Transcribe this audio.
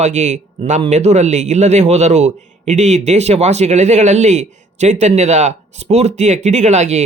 ನಮ್ಮೆದುರಲ್ಲಿ ಇಲ್ಲದೆ ಹೋದರೂ ಇಡೀ ದೇಶವಾಸಿಗಳೆದೆಗಳಲ್ಲಿ ಚೈತನ್ಯದ ಸ್ಫೂರ್ತಿಯ ಕಿಡಿಗಳಾಗಿ.